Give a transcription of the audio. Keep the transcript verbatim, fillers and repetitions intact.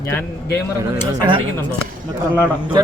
ഞാൻ ഗെയിമർ എന്ന് നിങ്ങൾ സമ്മതിക്കുന്നുണ്ടോ?